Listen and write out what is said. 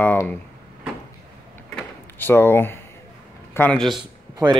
So kind of just played